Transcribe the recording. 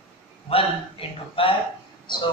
1 into pi. So.